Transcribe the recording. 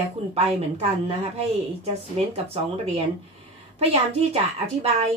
คุณไปเหมือนกันนะคะไพ่ Judgment กับ2เหรียญ พยายามที่จะอธิบาย